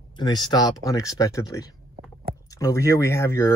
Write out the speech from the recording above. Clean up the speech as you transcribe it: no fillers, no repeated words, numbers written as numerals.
And they stop unexpectedly. Over here we have your